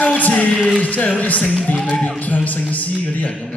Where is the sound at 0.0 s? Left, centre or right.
Left.